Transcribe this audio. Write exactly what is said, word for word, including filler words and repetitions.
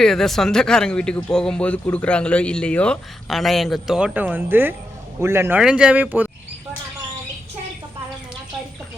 ஏதோ சொந்தக்காரங்க வீட்டுக்கு போகும்போது கொடுக்குறாங்களோ இல்லையோ, ஆனால் எங்கள் தோட்டம் வந்து உள்ளே நுழைஞ்சாவே போதும். இப்போ நம்ம மிச்சம் இருக்க பழமெல்லாம் பறிக்க.